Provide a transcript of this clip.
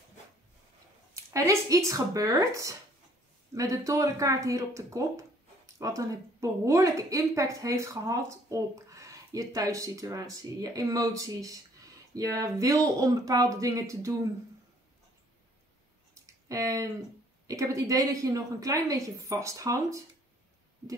Er is iets gebeurd met de torenkaart hier op de kop, wat een behoorlijke impact heeft gehad op je thuissituatie, je emoties, je wil om bepaalde dingen te doen. En ik heb het idee dat je nog een klein beetje vasthangt.